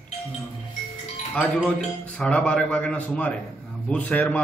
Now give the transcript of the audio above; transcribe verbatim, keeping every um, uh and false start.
આજ રોજ સાડા બાર વાગ્યાના સુમારે ભુજ શહેરમાં.